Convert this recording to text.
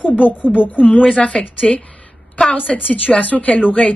Beaucoup, beaucoup moins affectée par cette situation qu'elle l'aurait.